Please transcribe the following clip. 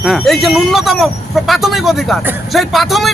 এই যে ন্যূনতম প্রাথমিক অধিকার, সেই প্রাথমিক।